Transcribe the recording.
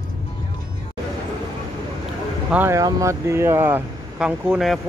Hi, I'm at the Cancun Airport.